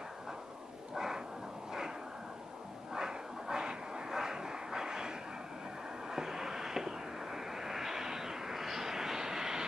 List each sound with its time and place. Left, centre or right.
0.9 s a sound: centre
2.9 s dog: centre
6.0 s vehicle: centre